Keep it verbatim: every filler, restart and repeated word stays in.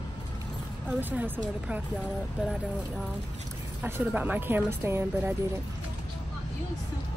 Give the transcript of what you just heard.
I wish I had somewhere to prop y'all up, but I don't, y'all. I should have bought my camera stand, but I didn't.